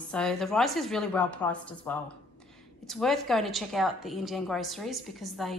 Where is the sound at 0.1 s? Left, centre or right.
Centre.